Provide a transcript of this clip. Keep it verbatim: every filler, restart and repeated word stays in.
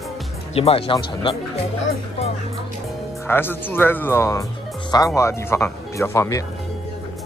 一脉相承的。还是住在这种繁华的地方比较方便。